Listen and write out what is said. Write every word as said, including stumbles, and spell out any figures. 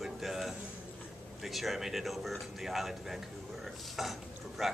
Would uh, make sure I made it over from the island to Vancouver for practice.